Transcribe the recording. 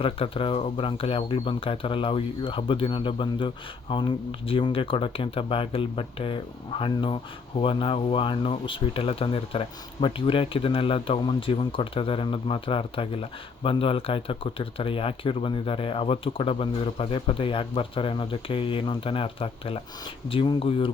Truck ಹತ್ರ ಒಬ್ರು uncle ಯಾವಾಗಲೂ ಬಂದು ಕಾಯ್ತಾರಲ್ಲ, ಅವು ಹಬ್ಬದ ದಿನ ಬಂದು ಅವ್ನ ಜೀವನ್ಗೆ ಕೊಡೋಕ್ಕೆ ಅಂತ ಬ್ಯಾಗಲ್ಲಿ ಬಟ್ಟೆ, ಹಣ್ಣು, ಹೂವು, ಹಣ್ಣು, ಸ್ವೀಟೆಲ್ಲ ತಂದಿರ್ತಾರೆ. ಬಟ್ ಇವ್ರು ಯಾಕೆ ಇದನ್ನೆಲ್ಲ ತೊಗೊಂಬಂದು ಜೀವಂಗೆ ಕೊಡ್ತಾಯಿದ್ದಾರೆ ಅನ್ನೋದು ಮಾತ್ರ ಅರ್ಥ ಆಗಿಲ್ಲ. ಬಂದು ಅಲ್ಲಿ ಕಾಯ್ತಾ ಕೂತಿರ್ತಾರೆ. ಯಾಕೆ ಇವ್ರು ಬಂದಿದ್ದಾರೆ, ಅವತ್ತು ಕೂಡ ಬಂದಿದ್ರು, ಪದೇ ಪದೇ ಯಾಕೆ ಬರ್ತಾರೆ ಅನ್ನೋದಕ್ಕೆ ಏನು ಅಂತಲೇ ಅರ್ಥ ಆಗ್ತಾಯಿಲ್ಲ. ಜೀವಂಗೂ ಇವ್ರಿಗೂ.